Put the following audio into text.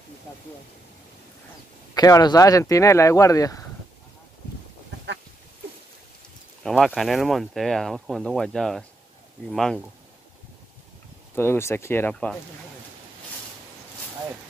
¿Qué van a usar de centinela, de guardia? Estamos acá en el monte, vea, estamos comiendo guayabas y mango. Todo lo que usted quiera, pa. A ver.